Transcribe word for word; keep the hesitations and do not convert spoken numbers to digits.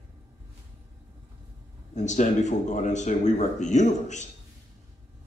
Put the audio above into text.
And stand before God and say, we wrecked the universe.